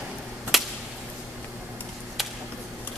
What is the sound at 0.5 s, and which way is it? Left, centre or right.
Whip, centre.